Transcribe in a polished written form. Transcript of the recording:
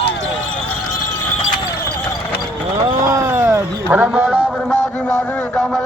ပထမလာ ပထမကြီးမှာ လူတောင်မ